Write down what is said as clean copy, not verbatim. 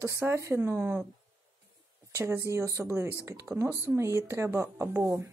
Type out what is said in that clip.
Сафіну через її особливість квітконосами її треба або